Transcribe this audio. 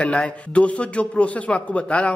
करना है। दोस्तों जो प्रोसेस मैं आपको बता रहा हूँ।